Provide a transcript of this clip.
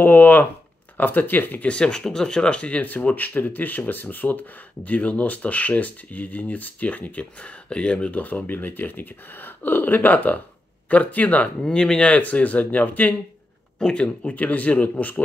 По автотехнике 7 штук за вчерашний день, всего 4896 единиц техники. Я имею в виду автомобильной техники. Ребята, картина не меняется изо дня в день. Путин утилизирует мужское.